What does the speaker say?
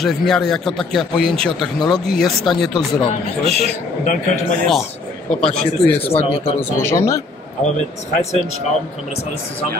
Że w miarę jako takie pojęcie o technologii jest w stanie to zrobić. O, popatrzcie, tu jest ładnie to rozłożone. Aber mit Reißfäden, Schrauben kann man das alles zusammen.